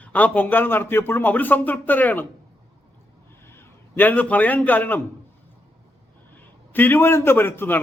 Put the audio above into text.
ആ പൊങ്കാല നടത്തിയപ്പോഴും അവർ സംതൃപ്തരാണ്. ഞാനിത് പറയാൻ കാരണം, തിരുവനന്തപുരത്ത്